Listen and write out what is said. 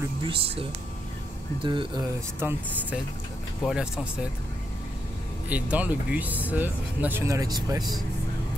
Le bus de Stansted pour aller à Stansted. Et dans le bus National Express.